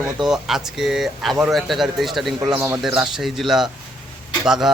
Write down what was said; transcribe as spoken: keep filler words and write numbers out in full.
মতো আজকে আবারও একটা গাড়িতে স্টার্টিং করলাম আমাদের রাজশাহী জেলা বাঘা।